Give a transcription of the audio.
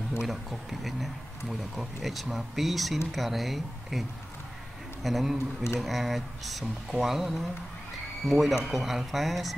1ដកកុស 2x ណា1ដកកុស 2x ស្មើ2 sin ការ៉េ x អាហ្នឹងវាយើងអាចសម្គាល់ណា1ដកកុស alpha។